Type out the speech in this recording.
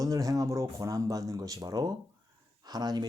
선을 행함으로 고난받는 것이 바로 하나님의